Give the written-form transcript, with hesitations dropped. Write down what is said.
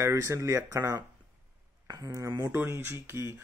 Recently একখানা মোটো নিয়েছি কি।